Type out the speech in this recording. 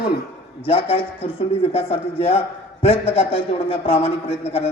ज्या काय खरसुंडी विकासासाठी ज्या प्रयत्न करता येईल तेवढं मी प्रामाणिक प्रयत्न करण्याचा.